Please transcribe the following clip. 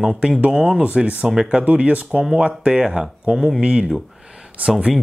Não tem donos, eles são mercadorias como a terra, como o milho. São vendidos.